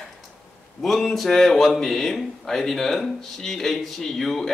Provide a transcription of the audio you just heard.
문재원님, 아이디는 CHUNJAEWON.